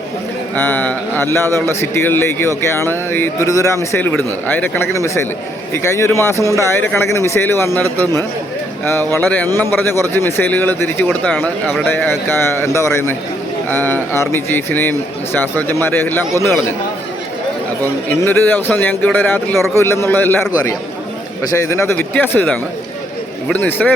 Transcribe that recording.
അല്ലാതെയുള്ള സിറ്റികളിലേക്കും ഒക്കെയാണ് ഈ തുരുതുരാ മിസൈൽ വിടുന്നത്. ആയിരക്കണക്കിന് മിസൈൽ. ഈ കഴിഞ്ഞൊരു മാസം കൊണ്ട് ആയിരക്കണക്കിന് മിസൈൽ വന്നിടത്തുനിന്ന് വളരെ എണ്ണം പറഞ്ഞ കുറച്ച് മിസൈലുകൾ തിരിച്ചു കൊടുത്താണ് അവരുടെ എന്താ പറയുന്നത്, ആർമി ചീഫിനെയും ശാസ്ത്രജ്ഞന്മാരെയും എല്ലാം കൊന്നുകളഞ്ഞത്. അപ്പം ഇന്നൊരു ദിവസം ഞങ്ങൾക്ക് ഇവിടെ രാത്രിയിൽ ഉറക്കമില്ലെന്നുള്ളത് എല്ലാവർക്കും അറിയാം. പക്ഷേ ഇതിനകത്ത് വ്യത്യാസം ഇതാണ്, ഇവിടുന്ന് ഇസ്രായേൽ.